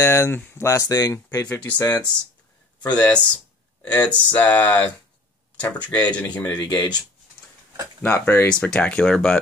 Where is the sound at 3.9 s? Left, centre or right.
Centre.